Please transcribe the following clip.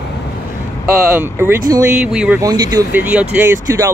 Originally, we were going to do a video. Today is $2.